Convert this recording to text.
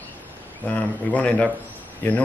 We want to end up, you're